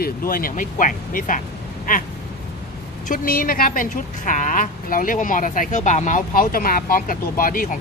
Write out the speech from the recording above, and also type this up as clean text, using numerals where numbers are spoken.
ดื่มด้วยเนี่ยไม่แกว่งไม่สั่นอ่ะ ชุดนี้นะครับเป็นชุดขาเราเรียกว่า motorcycle bar mount เขาจะมาพร้อมกับตัว body ของ